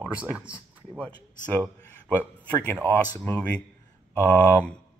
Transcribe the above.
Motorcycles, pretty much. So, but freaking awesome movie.